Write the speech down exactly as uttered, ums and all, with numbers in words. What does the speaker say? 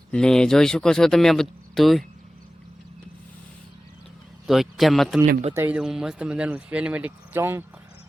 ને જોઈ શકો છો તમે આ બધું. તો અત્યારમાં તમને બતાવી દઉં મસ્ત મજાનું સિનેમેટિક સોંગ.